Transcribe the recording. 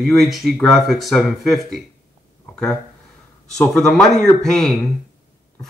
UHD Graphics 750. Okay, so for the money you're paying